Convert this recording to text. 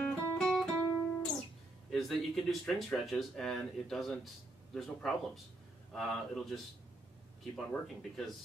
Is that you can do string stretches and it doesn't, there's no problems. It'll just keep on working because